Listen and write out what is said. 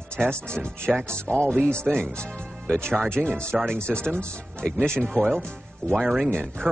Tests and checks all these things. The charging and starting systems, ignition coil, wiring and current.